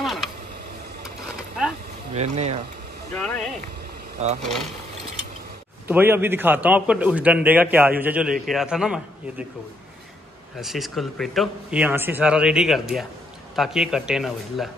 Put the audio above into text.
है? वेने जाना है। आहो। तो भाई अभी दिखाता हूँ आपको उस डंडे का क्या यूज है जो लेके आया था ना मैं। ये देखो भाई, ऐसे इसको लपेटो, ये यहाँ से सारा रेडी कर दिया ताकि ये कटे ना भाई। ला।